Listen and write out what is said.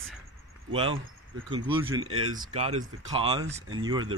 Well, the conclusion is God is the cause and you are the